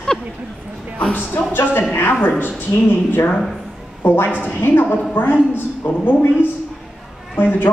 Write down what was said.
I'm still just an average teenager who likes to hang out with friends, go to movies, play the drums.